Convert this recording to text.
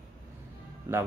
La.